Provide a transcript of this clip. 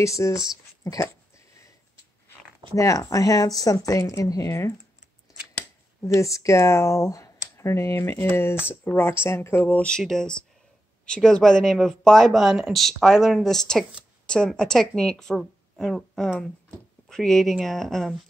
Spaces. Okay. Now, I have something in here. This gal, her name is Roxanne Coble. She goes by the name of Bibun, and I learned this a technique for creating a